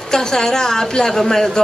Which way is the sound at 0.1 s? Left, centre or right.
Centre.